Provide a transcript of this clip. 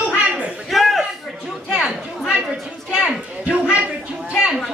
200, 200, 210, 200, 210, 200, 210.